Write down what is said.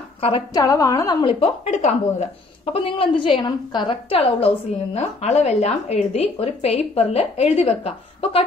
Correct അളവാണ് നമ്മളിപ്പോൾ എടുക്കാൻ പോകുന്നത്. അപ്പൊ നിങ്ങൾ എന്ത് ചെയ്യണം? കറക്റ്റ് അളവ് ബ്ലൗസിൽ നിന്ന് അളവെല്ലാം എഴുതി ഒരു പേപ്പറിൽ എഴുതി വെക്കുക. അപ്പൊ